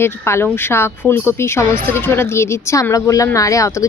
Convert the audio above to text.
পালং শাক, ফুলকপি সমস্ত কিছু ওরা দিয়ে দিচ্ছে। আমরা বললাম না রে, অত কিছু।